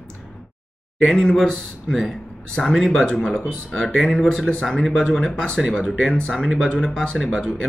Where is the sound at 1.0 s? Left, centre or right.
Centre.